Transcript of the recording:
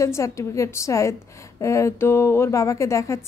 Certificate শায়দ। তো ওর বাবাকে দেখাচ্ছে।